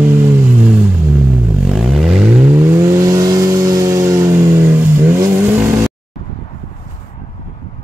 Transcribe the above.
(no speech)